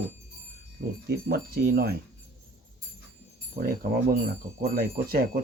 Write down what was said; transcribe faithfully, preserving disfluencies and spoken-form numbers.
ลูดติดหมดสีหน่อย ผู้ใดเข้ามาเบิ่งแล้วก็กดไลค์กดแชร์กด